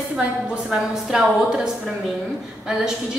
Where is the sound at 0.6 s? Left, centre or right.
Centre.